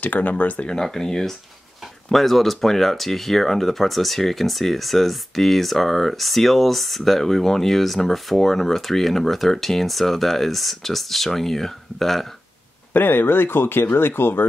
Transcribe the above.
Sticker numbers that you're not going to use. Might as well just point it out to you here under the parts list here. You can see it says these are seals that we won't use, number 4, number 3, and number 13. So that is just showing you that. But anyway, really cool kit, really cool version.